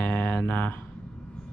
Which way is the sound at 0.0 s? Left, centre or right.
Left.